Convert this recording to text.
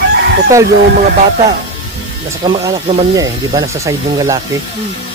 Total, yung mga bata, nasa kamag-anak naman niya eh, di ba? Nasa side ng lalaki.